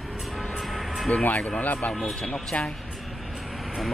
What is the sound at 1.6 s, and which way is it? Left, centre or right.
Speech, left.